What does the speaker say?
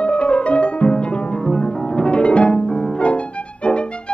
(no speech)